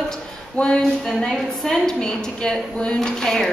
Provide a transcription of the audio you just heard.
Wound, then they would send me to get wound care.